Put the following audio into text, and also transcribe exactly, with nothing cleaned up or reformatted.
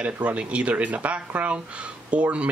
It running either in the background or